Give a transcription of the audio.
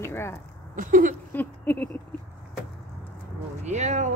It right. Well, yeah.